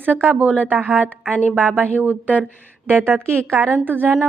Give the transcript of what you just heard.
असं का बोलत आहात? आणि बाबा हे उत्तर देतात की कारण तुझा ना.